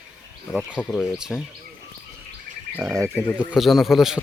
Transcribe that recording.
রক্ষক রয়েছে। কিন্তু দুঃখজনক হলো।